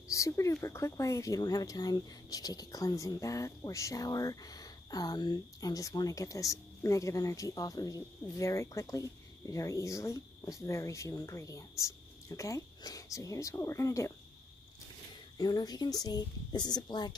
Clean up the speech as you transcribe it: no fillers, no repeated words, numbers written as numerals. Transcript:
Super duper quick way if you don't have a time to take a cleansing bath or shower, and just want to get this negative energy off of you very quickly, very easily, with very few ingredients. Okay? So here's what we're going to do. I don't know if you can see, this is a black